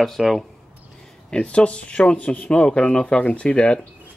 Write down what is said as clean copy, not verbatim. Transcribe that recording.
So, and it's still showing some smoke. I don't know if y'all can see that.